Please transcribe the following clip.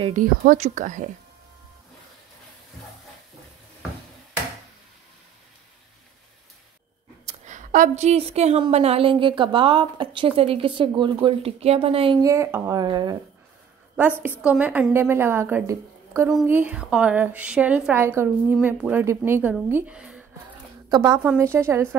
Ready हो चुका है। अब जी इसके हम बना लेंगे कबाब, अच्छे तरीके से गोल गोल टिक्कियाँ बनाएंगे और बस इसको मैं अंडे में लगाकर डिप करूँगी और शेल फ्राई करूँगी, मैं पूरा डिप नहीं करूँगी। कबाब हमेशा शेल फ्राई।